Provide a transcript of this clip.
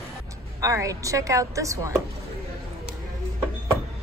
All right, check out this one.